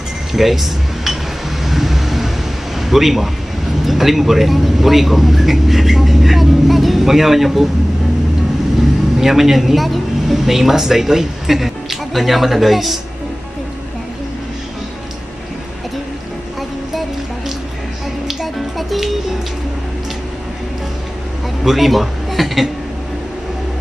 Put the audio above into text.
Guys. Buri mu? Ali mu buri? Buri ku. Manyaman ya pu. Manyaman ya ini. Naimas, daytoy. Manyaman na, guys. Buri mu?